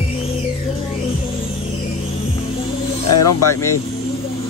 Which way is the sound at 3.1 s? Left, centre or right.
Left.